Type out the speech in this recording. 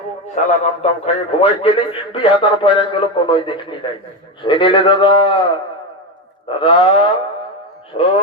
শালা নামটাম খাইয়ে ঘুমাই গেলি, বিহাতার পায়রা গেল, কোনোই দেখলি নাই। শুনিলে দাদা, দাদা।